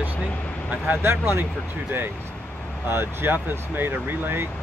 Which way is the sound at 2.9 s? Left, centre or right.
Right.